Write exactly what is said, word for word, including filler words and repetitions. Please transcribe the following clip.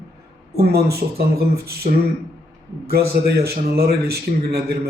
Umman Sultanlığı Müftüsü'nün Gazze'de yaşananlara ilişkin yönlendirmesi.